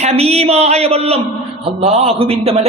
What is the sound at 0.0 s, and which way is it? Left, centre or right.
A man's voice, right.